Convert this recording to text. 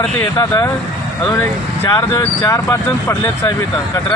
ते येतात. अजून एक 4-5 जण पडलेत साहेब इथं कचरा.